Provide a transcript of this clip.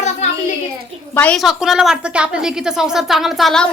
बाई, कुणाला वाटतं की आपल्या लेकीचा संसार चांगला चालावा.